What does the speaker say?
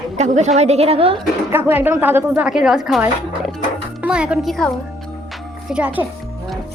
কাকুকে সবাই দেখে রাখো, কাকু একদম তাজা তাজা আখের রস খাওয়ায়। মা এখন কি খাবো? কিছু আছে?